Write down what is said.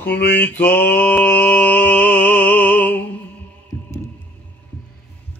Duhului Tău.